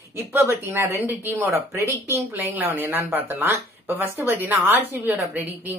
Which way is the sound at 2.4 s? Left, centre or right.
Right.